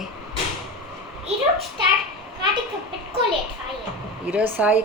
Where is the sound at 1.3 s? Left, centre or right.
Centre.